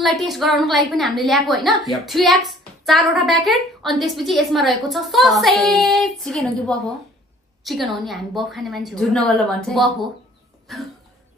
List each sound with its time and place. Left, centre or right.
0.0 s a woman's voice: centre